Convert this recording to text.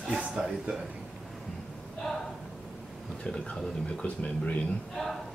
It's dilated, I think. Check the color of the mucous membrane.